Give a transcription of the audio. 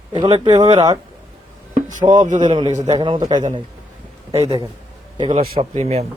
এগুলো একটু এভাবে রাখ, সব যদি এলোমেলো গেছে, দেখানোর মতো কায়দা নেই। এই দেখেন, এগুলো সব প্রিমিয়াম।